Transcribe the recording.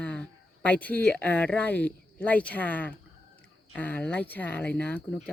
ไปที่ไร่ชา ไร่ชาอะไรนะคุณนกจ